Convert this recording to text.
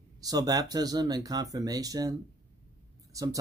So baptism and confirmation, sometimes